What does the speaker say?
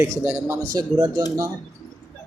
দেখেন মানুষের ঘোরার জন্য।